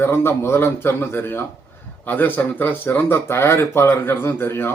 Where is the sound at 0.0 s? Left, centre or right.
Left.